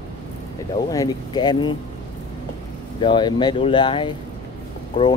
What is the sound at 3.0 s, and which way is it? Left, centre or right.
Speech, centre.